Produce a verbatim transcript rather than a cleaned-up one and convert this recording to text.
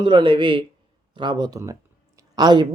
అనేవి రాబోతున్నాయి. ఆ.